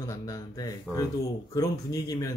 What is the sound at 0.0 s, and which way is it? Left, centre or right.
Speech, centre.